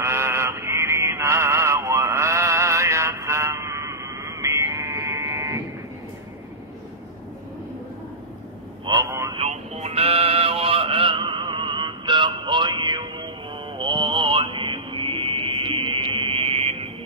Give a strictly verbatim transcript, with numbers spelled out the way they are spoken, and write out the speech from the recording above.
آخرنا وآية منك وارزقنا وأنت خير الرازقين.